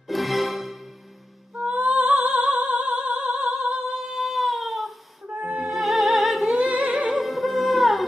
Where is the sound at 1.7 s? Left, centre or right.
Right.